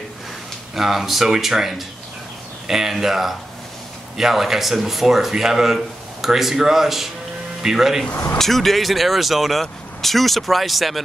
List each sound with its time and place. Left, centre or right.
0.7 s speech: centre
8.4 s speech: centre